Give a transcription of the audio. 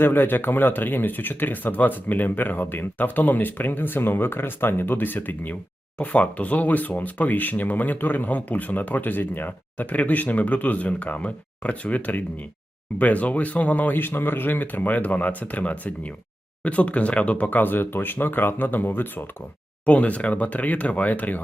Заявляють акумулятор ємністю 420 мАч та автономність при інтенсивному використанні до 10 днів. По факту, з Always On, сповіщеннями, моніторингом пульсу на протязі дня та періодичними Bluetooth-дзвінками працює 3 дні. Без Always On в аналогічному режимі тримає 12-13 днів. Відсотки заряду показує точно, кратно 1%. Повний заряд батареї триває 3